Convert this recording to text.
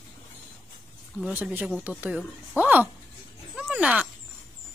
Mura sabi siya mututoy. Oh! Ano mo na?